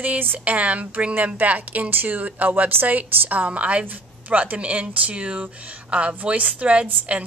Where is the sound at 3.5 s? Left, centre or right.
Right.